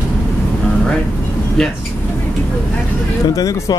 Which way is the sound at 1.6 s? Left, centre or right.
Centre.